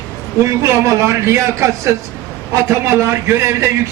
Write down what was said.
Uygulamalar, liyakatsız atamalar, görevde yüksek.